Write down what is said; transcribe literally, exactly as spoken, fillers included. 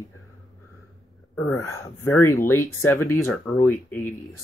very late seventies or early eighties.